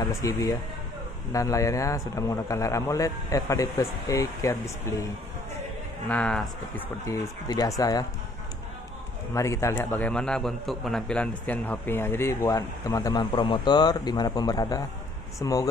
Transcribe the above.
15 GB ya. Dan layarnya sudah menggunakan layar AMOLED FHD Plus Eye Care Display. Nah, seperti biasa ya. Mari kita lihat bagaimana bentuk penampilan desain HP-nya. Jadi buat teman-teman promotor dimanapun berada, semoga